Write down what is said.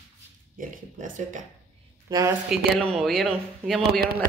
Y el gimnasio acá. Nada más que ya lo movieron. Ya movieron las